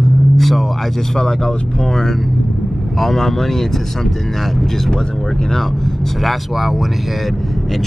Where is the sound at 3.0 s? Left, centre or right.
Centre.